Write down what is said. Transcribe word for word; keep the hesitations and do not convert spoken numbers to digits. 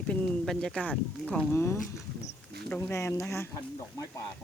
เป็นบรรยากาศของ โรงแรมนะคะ พันดอกไม้ป่า.